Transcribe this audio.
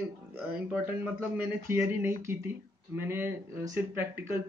Important मतलब मैंने theory नहीं की थी, मैंने सिर्फ प्रैक्टिकल।